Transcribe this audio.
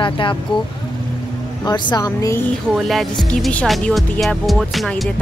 आता है आपको। और सामने ही हॉल है, जिसकी भी शादी होती है बहुत सुनाई देता।